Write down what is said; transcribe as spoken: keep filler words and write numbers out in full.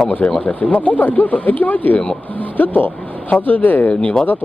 かもしれませんし、まあ、今回京都駅前というよりもちょっと外れにわざと。